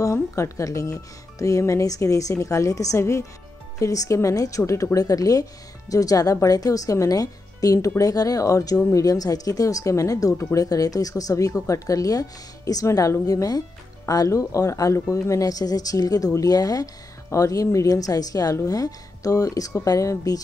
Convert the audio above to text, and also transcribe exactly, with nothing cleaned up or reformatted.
हम कट कर लेंगे। तो ये मैंने इसके रेशे निकाल लिए थे सभी। फिर इसके मैंने छोटे टुकड़े कर लिए, जो ज़्यादा बड़े थे उसके मैंने तीन टुकड़े करे और जो मीडियम साइज़ के थे उसके मैंने दो टुकड़े करे। तो इसको सभी को कट कर लिया। इसमें डालूंगी मैं आलू, और आलू को भी मैंने अच्छे से छील के धो लिया है और ये मीडियम साइज़ के आलू हैं। तो इसको पहले मैं बीच।